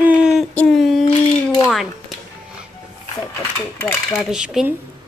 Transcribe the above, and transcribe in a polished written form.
In one. So the big red rubbish bin.